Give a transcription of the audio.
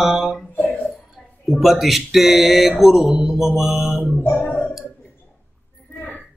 उपतिष्ठे गुरून् मम.